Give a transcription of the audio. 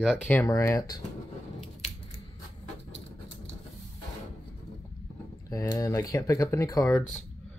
Got Cramorant. And I can't pick up any cards.